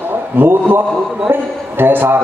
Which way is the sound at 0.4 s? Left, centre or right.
Right.